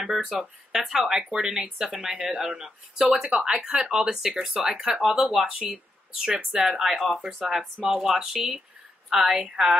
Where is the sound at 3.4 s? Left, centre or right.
Right.